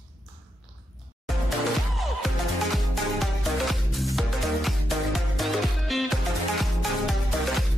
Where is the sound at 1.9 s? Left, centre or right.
Centre.